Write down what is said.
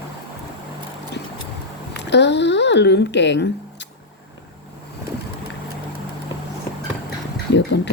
เออ ลืมแก๋ง เดี๋ยวก่อน